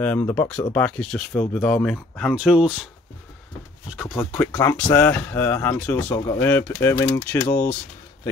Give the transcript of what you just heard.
The box at the back is just filled with all my hand tools. There's a couple of quick clamps there, hand tools. So I've got Irwin chisels.